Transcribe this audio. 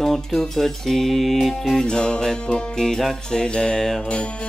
Tout petit, tu n'aurais pour qui l'accélère.